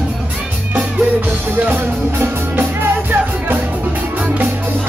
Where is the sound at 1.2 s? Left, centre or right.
Right.